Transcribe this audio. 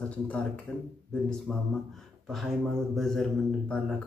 ታርቀን ብንስማማ፣ በሃይማኖት በዘር የምንባላ።